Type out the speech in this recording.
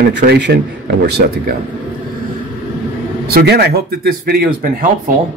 Penetration, and we're set to go. So again, I hope that this video has been helpful.